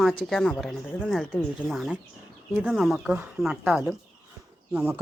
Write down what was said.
മാച്ചിക്കാന്നാണ് പറയണത്. ഇത് നിലത്ത് വീഴുന്നതാണ്. ഇത് നമുക്ക് നട്ടാലും നമുക്ക്.